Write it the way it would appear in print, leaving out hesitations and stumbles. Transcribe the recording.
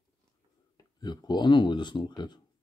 Ich hab keine Ahnung, wo das noch gehört.